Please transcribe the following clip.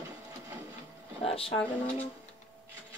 Så er Saga.